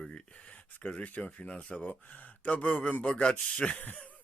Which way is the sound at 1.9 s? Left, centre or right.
Left.